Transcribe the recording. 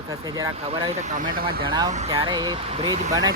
થશે, જરા ખબર હોય તો કમેન્ટમાં જણાવો ક્યારે એ બ્રિજ બને.